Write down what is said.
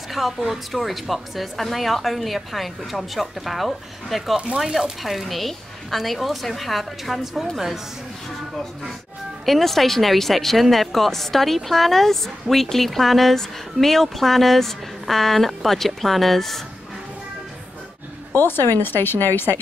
Cardboard storage boxes, and they are only £1, which I'm shocked about. They've got My Little Pony, and they also have Transformers. In the stationery section, they've got study planners, weekly planners, meal planners, and budget planners. Also in the stationery section,